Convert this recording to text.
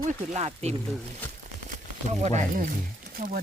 อุ้ย ขึ้นลาเต็มเลย ตัวนี้บ่ได้เลย เอาบ่